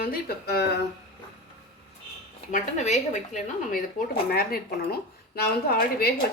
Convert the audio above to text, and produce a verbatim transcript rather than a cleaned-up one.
வந்து இப்போ மட்டனை வேக வைக்கலைன்னா நம்ம இதை போட்டு மேரினேட் பண்ணணும். நான் வந்து ஆல்ரெடி வேக.